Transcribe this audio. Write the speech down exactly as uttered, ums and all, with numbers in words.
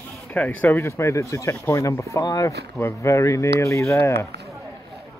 Okay, so we just made it to checkpoint number five. We're very nearly there.